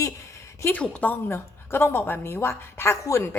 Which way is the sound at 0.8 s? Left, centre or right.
Left.